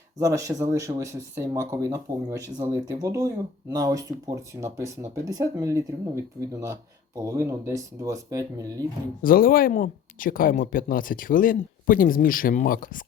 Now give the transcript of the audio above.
Зараз ще залишилось ось цей маковий наповнювач залити водою. На ось цю порцію написано 50 мл, ну, відповідно, на половину десь 25 мл. Заливаємо, чекаємо 15 хвилин, потім змішуємо мак з